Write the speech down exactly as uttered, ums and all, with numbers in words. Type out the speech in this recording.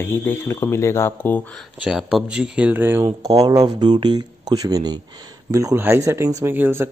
नहीं देखने को मिलेगा आपको, चाहे आप पबजी खेल रहे हो, call of duty, कुछ भी नहीं, बिल्कुल हाई सेटिंग्स में खेल सकते।